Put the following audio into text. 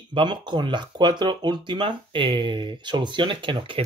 Vamos con las cuatro últimas soluciones que nos quedan.